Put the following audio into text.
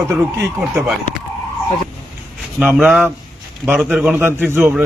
কতটুকু কি করতে পারি। না, আমরা ভারতের গণতান্ত্রিক যুব।